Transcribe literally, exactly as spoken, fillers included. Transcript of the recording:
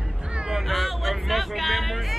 On, uh, on muscle memory.